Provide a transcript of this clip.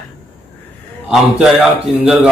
आमच्या या चिंचघर.